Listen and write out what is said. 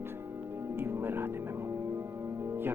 і вмиратимемо. Я